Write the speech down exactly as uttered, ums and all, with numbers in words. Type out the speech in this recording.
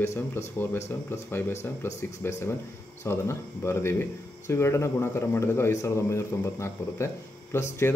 By seven plus four by seven plus five by seven plus six by seven. So ಅದನ್ನು ಬರೆದೀವಿ. So ಇವೆರಡನ್ನ ಗುಣಾಕಾರ ಮಾಡಿದಾಗ ಐದು ಸಾವಿರದ ಒಂಬೈನೂರ ತೊಂಬತ್ನಾಲ್ಕು ಬರುತ್ತೆ. ಪ್ಲಸ್ ಛೇದ.